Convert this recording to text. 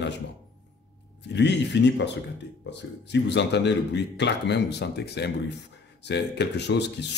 Lui, il finit par se gâter. Parce que si vous entendez le bruit claque même, vous sentez que c'est un bruit, c'est quelque chose qui